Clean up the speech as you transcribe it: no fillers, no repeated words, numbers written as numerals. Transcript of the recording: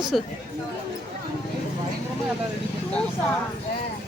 பயங்கரமா எல்லாம் ரெடி பண்ணிட்டாங்கப்பா.